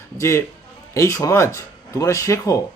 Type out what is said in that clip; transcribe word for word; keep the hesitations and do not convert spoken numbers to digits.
যে এই সমাজ তোমরা শেখো।